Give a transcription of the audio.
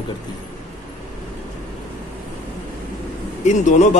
करती है। इन दोनों।